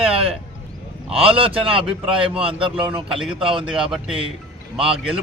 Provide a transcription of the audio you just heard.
ఆలోచన, అభిప్రాయము అందరిలోనూ కలుగుతూ ఉంది. కాబట్టి మా గెలుపు.